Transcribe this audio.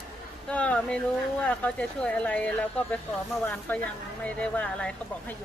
ก็ไม่รู้ว่าเขาจะช่วยอะไรเราก็ไปขอเมื่อวานเขายังไม่ได้ว่าอะไรเขาบอกให้อยู่